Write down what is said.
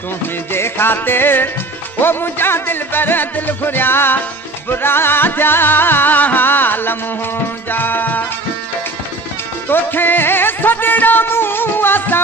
تنهنجي خاطر او منهنجا دلبر دل گهريا، برا ٿيا حال منهنجا. توکي سڏڙو مون.